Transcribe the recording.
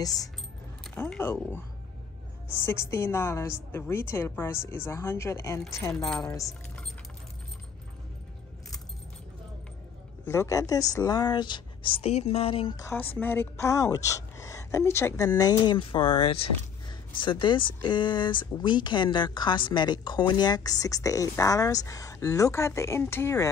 Oh, $16. The retail price is $110. Look at this large Steve Madden cosmetic pouch. Let me check the name for it. So this is Weekender Cosmetic Cognac, $68. Look at the interior.